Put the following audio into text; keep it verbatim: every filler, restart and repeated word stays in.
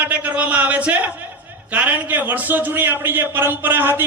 માટે કરવામાં આવે છે, કારણ કે વર્ષો જૂની આપણી જે પરંપરા હતી.